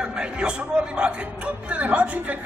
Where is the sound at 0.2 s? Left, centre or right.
Centre.